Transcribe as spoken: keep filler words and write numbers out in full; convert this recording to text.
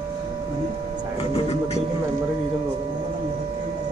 Silent ചെയ്യുമ്പോഴത്തേക്കും memory തീരും തോന്നുന്നു.